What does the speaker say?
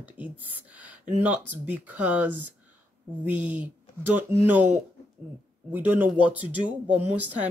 It's not because we don't know what to do, but most times.